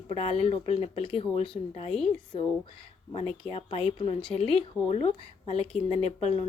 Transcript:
ఇప్పుడు ఆలయం లోపల నిప్పలకి హోల్స్ ఉంటాయి. సో మనకి ఆ పైపు నుంచి వెళ్ళి హోలు మళ్ళీ కింద నిప్పల.